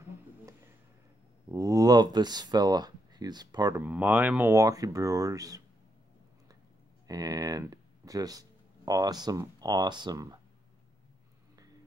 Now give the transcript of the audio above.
Love this fella. He's part of my Milwaukee Brewers. And just awesome, awesome.